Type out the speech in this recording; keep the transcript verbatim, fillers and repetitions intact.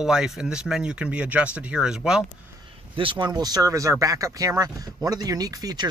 Life, and this menu can be adjusted here as well. This one will serve as our backup camera. One of the unique features